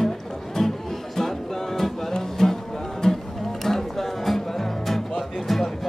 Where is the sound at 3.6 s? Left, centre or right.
Centre.